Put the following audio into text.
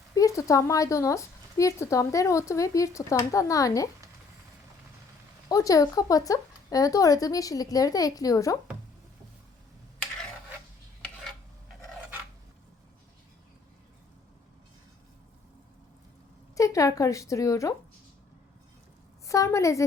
Bir tutam maydanoz, bir tutam dereotu ve bir tutam da nane. Ocağı kapatıp doğradığım yeşillikleri de ekliyorum. Tekrar karıştırıyorum. Sarma lezzeti.